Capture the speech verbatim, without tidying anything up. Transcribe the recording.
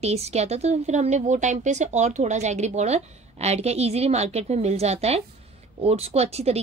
Test किया था, तो फिर हमने वो टाइम पे से और थोड़ा jaggery powder add किया। ईजिली मार्केट में मिल जाता है। ओट्स को अच्छी तरीके।